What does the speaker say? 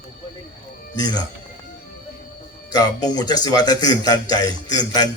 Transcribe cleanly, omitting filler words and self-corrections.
นี่ล่ะ ก็บ่ฮู้จักสิว่าแต่ตื้นตันใจ ตื้นตัน